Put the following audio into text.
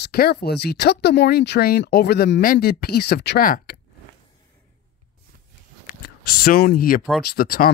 Careful as he took the morning train over the mended piece of track. Soon he approached the tunnel.